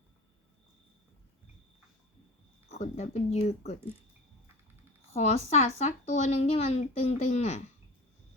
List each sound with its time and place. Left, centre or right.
2.6 s speech: left
5.1 s speech: left